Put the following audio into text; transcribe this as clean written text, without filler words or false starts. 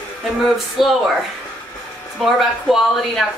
And move slower. It's more about quality, not